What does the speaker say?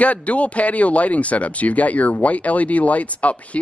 Got dual patio lighting setups. You've got your white LED lights up here.